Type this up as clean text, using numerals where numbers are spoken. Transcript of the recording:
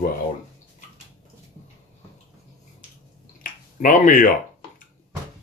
Hyvä on. Namia.